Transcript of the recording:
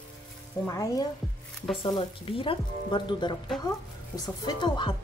ومعايا بصلة كبيرة برضو ضربتها وصفيتها.